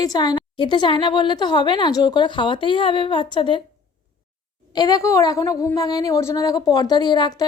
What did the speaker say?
চায় না, খেতে চায় না বললে তো হবে না, জোর করে খাওয়াতেই হবে বাচ্চাদের। এ দেখো ওর এখনও ঘুম ভাঙেনি, ওর জন্য দেখো পর্দা দিয়ে রাখতে হয়।